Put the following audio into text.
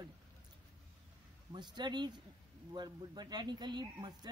Mustard is botanically mustard.